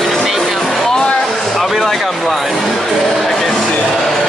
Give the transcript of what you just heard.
Makeup or I'll be like I'm blind. I can't see.